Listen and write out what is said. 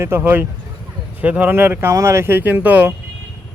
হই, সে ধরনের কামনা রেখেই কিন্তু।